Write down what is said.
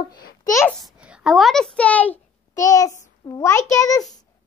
This, I want to say this, like and